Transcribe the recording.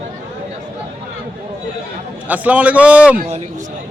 আসসালামু আলাইকুম।